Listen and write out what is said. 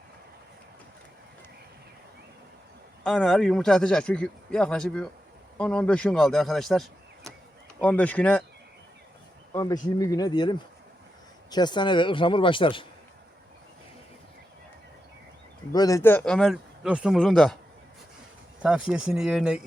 Ana arı yumurta atacak. Çünkü yaklaşık bir 10-15 gün kaldı arkadaşlar. 15 güne, 15-20 güne diyelim, kestane ve ıhlamur başlar. Böylelikle Ömer dostumuzun da tavsiyesini yerine